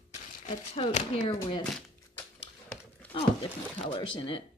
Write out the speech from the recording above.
A tote here with all different colors in it.